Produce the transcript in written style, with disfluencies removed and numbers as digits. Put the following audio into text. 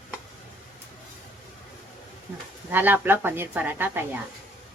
झाला आपला पनीर पराठा तयार.